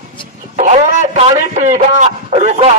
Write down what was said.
ଭଲ ପାଣି ପିଇବା ରୋଗ।